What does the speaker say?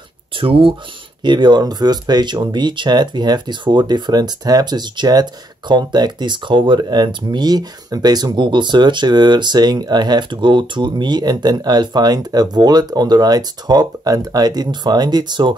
2. Here we are on the first page on WeChat. We have these four different tabs. It's chat, contact, discover, and me. And based on Google search, they were saying I have to go to me and then I'll find a wallet on the right top, and I didn't find it. So